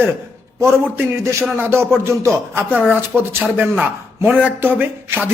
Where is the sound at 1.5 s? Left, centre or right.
Right.